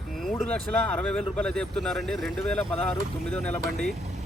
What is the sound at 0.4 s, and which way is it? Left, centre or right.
Speech, centre.